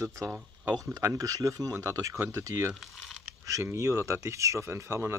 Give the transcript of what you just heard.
Besitzer auch mit angeschliffen und dadurch konnte die Chemie oder der Dichtstoffentferner